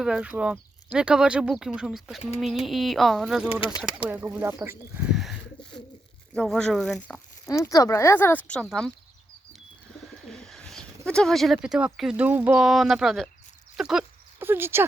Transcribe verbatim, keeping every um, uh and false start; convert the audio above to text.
Weszło. Kawałeczek bułki muszą mi spaść mini i o, od razu rozszarpuję go Budapeszt. Zauważyły, więc no. No dobra, ja zaraz sprzątam. Wycofajcie lepiej te łapki w dół, bo naprawdę tylko po prostu dzieciaki.